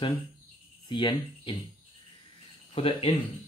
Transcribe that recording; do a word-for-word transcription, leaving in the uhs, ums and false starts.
C N N. For the N,